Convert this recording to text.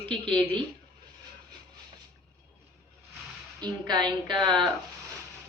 KG. ఇంకా ఇంకా.